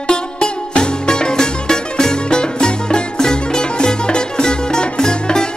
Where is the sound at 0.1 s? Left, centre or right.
Left.